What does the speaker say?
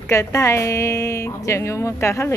Kawm tag tseem yuav mus kawm hauj lwm.